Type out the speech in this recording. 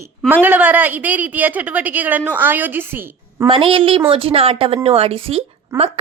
ಮಂಗಳವಾರ ಇದೇ ರೀತಿಯ ಚಟುವಟಿಕೆಗಳನ್ನು ಆಯೋಜಿಸಿ. ಮನೆಯಲ್ಲಿ ಮೋಜಿನ ಆಟವನ್ನು ಆಡಿಸಿ. ಮಕ್ಕಳ.